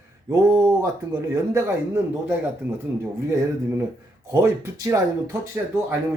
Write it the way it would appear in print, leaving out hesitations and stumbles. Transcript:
요 같은 거는 연대가 있는 노자기 같은 것은 이제 우리가 예를 들면은 거의 붓칠 아니면 터치해도 아니면.